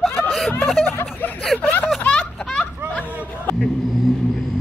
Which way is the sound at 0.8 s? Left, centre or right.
Left.